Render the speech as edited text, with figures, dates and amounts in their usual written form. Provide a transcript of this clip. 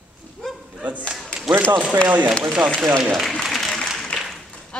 Where's Australia? Where's Australia?